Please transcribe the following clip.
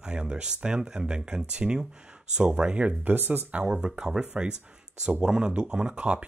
I understand, and then continue. So right here, this is our recovery phrase. So what I'm gonna do, I'm gonna copy.